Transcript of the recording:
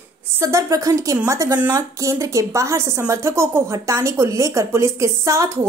सदर प्रखंड के मतगणना केंद्र के बाहर से समर्थकों को हटाने को लेकर पुलिस के साथ हो।